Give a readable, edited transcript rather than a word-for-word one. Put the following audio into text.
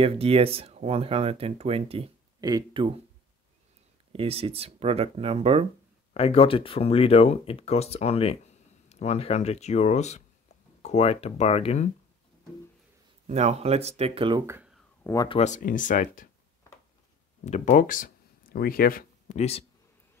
FDS 120 A2 is its product number. I got it from Lidl. It costs only 100 euros. Quite a bargain. Now let's take a look what was inside the box. We have this